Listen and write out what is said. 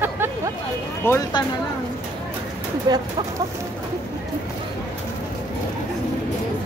Volta na lang. Beto.